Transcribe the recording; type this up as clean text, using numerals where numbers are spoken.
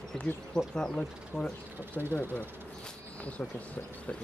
Could you flip that lid on it upside down there? Just so I can stick.